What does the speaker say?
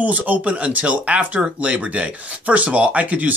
Open until after Labor Day. First of all, I could use